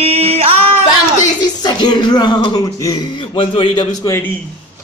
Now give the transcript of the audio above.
Ah! Fantasy second round. 130 W square D.